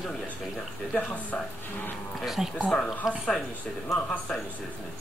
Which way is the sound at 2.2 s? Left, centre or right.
Centre.